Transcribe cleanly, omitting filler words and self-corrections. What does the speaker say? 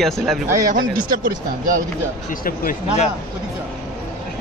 আছে লাইব্রেরি। এই এখন ডিস্টার্ব করিস না, যা ওদিক যা। ডিস্টার্ব করিস না, যা। ওদিক যা।